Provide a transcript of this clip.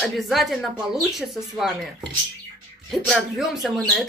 Обязательно получится с вами. И прорвемся мы на